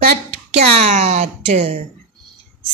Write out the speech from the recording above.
Pet cat.